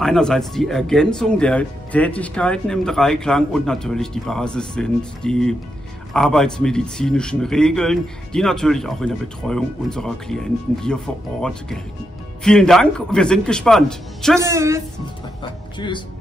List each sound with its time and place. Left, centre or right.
0.0 s speech: centre
12.4 s a woman's voice: centre